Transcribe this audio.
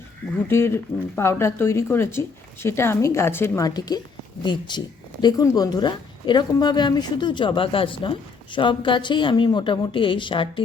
ঘুঁটের powder তৈরি করেছি, সেটা আমি গাছের মাটিকে দিচ্ছি। দেখুন বন্ধুরা, এরকমভাবে আমি শুধু জবা গাছ নয়, সব গাছেই আমি মোটামুটি এই সারটি।